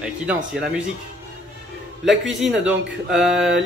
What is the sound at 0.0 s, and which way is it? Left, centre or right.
Speech, centre.